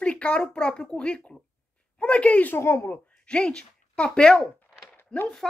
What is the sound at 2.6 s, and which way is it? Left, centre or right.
Speech, left.